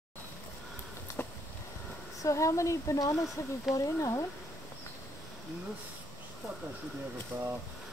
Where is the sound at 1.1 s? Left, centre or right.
Left.